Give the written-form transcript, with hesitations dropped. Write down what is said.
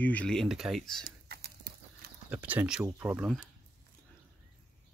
Usually indicates a potential problem.